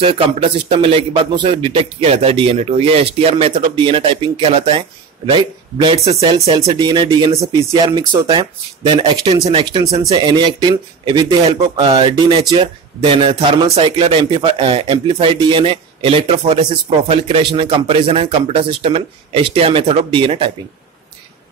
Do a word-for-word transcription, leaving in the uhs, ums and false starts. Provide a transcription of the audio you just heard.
Computer system में लेके बाद में उसे डिटेक्ट किया जाता है डीएनए। तो ये S T R method of D N A typing कहलाता है, राइट। ब्लड से सेल, सेल से डीएनए, डीएनए से पीसीआर मिक्स होता है। Then extension, extension से Aniactin with the help of denature, then thermal cycler, amplified D N A, electrophoresis, profile creation and comparison and computer system and S T R method of D N A typing.